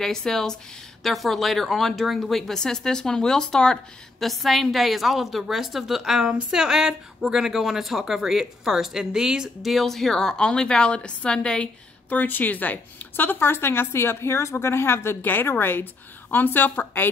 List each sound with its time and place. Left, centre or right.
0.0 s a woman's voice: centre
9.7 s a woman's voice: centre
12.2 s a woman's voice: left